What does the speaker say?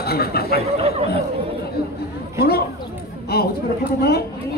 Hono? Uchi bara phatha.